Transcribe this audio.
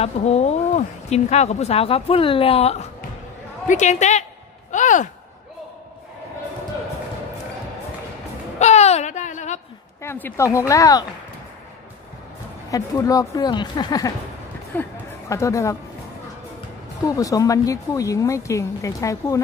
ครับโอ้โห กินข้าวกับผู้สาวครับพุ่นแล้ว พี่เก่งเตะ แล้วได้แล้วครับแต้ม10-6แล้ว แอดพูดลอกเรื่อง ขอโทษนะครับ ผู้ผสมบันยิกผู้หญิงไม่เก่งแต่ชายคู่